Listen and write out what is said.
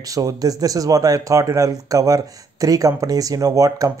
So this is what I thought, I'll cover three companies, what company.